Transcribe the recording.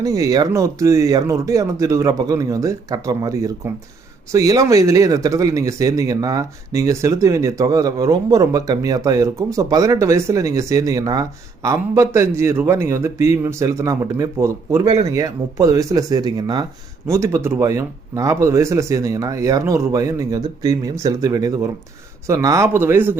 நீங்கள் 200 டு 220 ரூபா பக்கம் நீங்கள் வந்து கட்டுற மாதிரி இருக்கும். ஸோ இளம் வயதிலேயே இந்த திட்டத்தில் நீங்கள் சேர்ந்தீங்கன்னா நீங்கள் செலுத்த வேண்டிய தொகை ரொம்ப ரொம்ப கம்மியாக தான் இருக்கும். ஸோ 18 வயசில் நீங்கள் சேர்ந்தீங்கன்னா 55 ரூபாய் நீங்கள் வந்து ப்ரீமியம் செலுத்தினா மட்டுமே போதும். ஒருவேளை நீங்கள் 30 வயசில் சேர்றீங்கன்னா 110 ரூபாயும், 40 வயசில் சேர்ந்தீங்கன்னா 200 ரூபாயும் நீங்கள் வந்து ப்ரீமியம் செலுத்த வேண்டியது வரும். ஸோ 40 வயசுக்கு